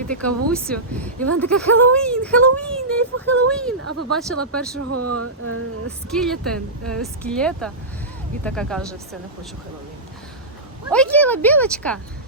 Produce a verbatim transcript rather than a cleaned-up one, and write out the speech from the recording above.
Кавусю, і вона така: "Хеллоуін, Хеллоуін, A for Halloween". А побачила першого е, skeleton, е, скелета і така каже: "Все, не хочу Хеллоуін". Ой, Кіла, білочка!